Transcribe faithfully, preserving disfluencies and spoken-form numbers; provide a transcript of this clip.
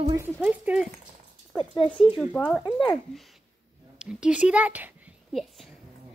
We're supposed to put the seizure ball in there. Do you see that? Yes.